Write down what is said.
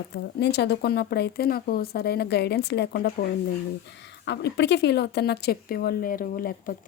నేను చదువుకున్నప్పుడు అయితే నాకు సరైన గైడెన్స్ లేకుండా పోయిందండి. ఇప్పటికీ ఫీల్ అవుతాను, నాకు చెప్పేవాళ్ళు లేరు లేకపోతే.